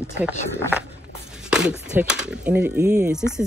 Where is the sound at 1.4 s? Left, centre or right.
Centre.